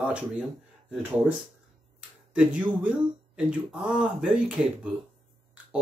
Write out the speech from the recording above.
Archery and the Taurus, that you will and you are very capable.